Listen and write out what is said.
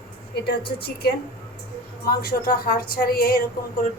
এটা হচ্ছে চিকেন মাংসটা হাড় ছাড়িয়ে এরকম করে।